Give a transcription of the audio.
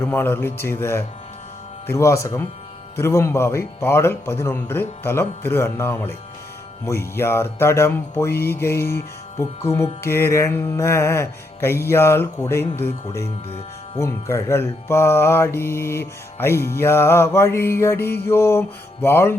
பெருமாள் அருளிச் செய்த திருவாசகம் திருவெம்பாவை பாடல் 11, தலம் திரு அண்ணாமலை. மொய்யார் தடம் பொய்கை புக்குமுக்கேரென்ன கையால் குடைந்து குடைந்து உன்கழல் பாடி ஐயா வழியடியோம்.